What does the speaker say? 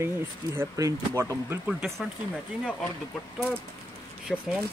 इसकी है print bottom, बिल्कुल डिफरेंट सी मैचिंग है। और दुपट्टा शिफॉन।